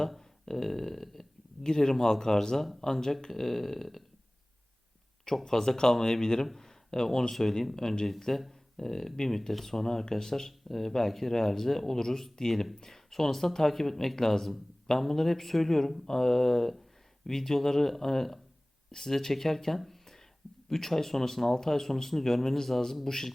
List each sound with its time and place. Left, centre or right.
0.4 s speech: centre
1.6 s speech: centre
5.5 s speech: centre
14.2 s speech: centre
19.8 s a sound: centre
20.7 s speech: centre